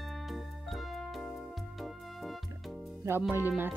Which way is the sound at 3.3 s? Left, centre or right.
Right.